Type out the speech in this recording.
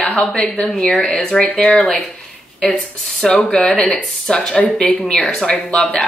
How big the mirror is right there, like it's so good and it's such a big mirror, so I love that.